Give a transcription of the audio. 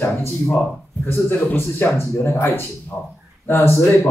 讲一句话，可是这个不是像极了那个爱情哈。那蛇类。